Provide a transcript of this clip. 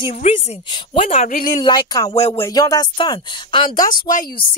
The reason when I really like am well well, you understand? And that's why you see.